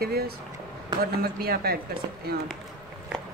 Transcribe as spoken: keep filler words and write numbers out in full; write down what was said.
और नमक भी आप ऐड कर सकते हैं। और।